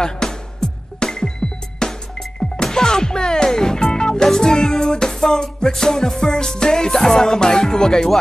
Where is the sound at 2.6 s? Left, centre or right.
Centre.